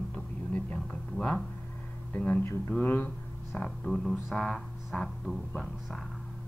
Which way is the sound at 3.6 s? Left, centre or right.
Centre.